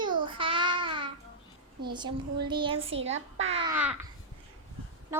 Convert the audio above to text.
อยู่ค่ะ นี่ชมพูเรียนศิลปะ